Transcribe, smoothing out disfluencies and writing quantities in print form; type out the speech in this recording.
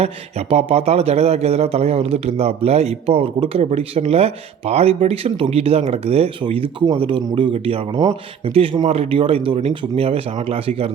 எப்போ பார்த்தாலும் ஜடேஜாக்கு எதிராக தலைவன் இருந்துட்டு இருந்தாப்புல. இப்போ அவர் கொடுக்குற ப்ரெடிக்ஷனில் பாதி ப்ரெடிக்ஷன் தொங்கிட்டு தான் கிடக்குது. ஸோ இதுக்கும் வந்துட்டு ஒரு முடிவு கட்டி ஆகணும். நிதிஷ்குமார் ரெட்டியோட இந்த ஒரு இன்னிங்ஸ் உண்மையாகவே செம கிளாசிக்காக.